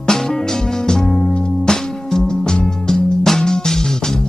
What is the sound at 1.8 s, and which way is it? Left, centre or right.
Music, centre.